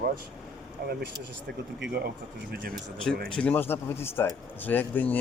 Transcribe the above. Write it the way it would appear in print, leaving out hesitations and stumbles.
Ale myślę, że z tego drugiego auta też będziemy zadowoleni. Czyli można powiedzieć tak, że jakby nie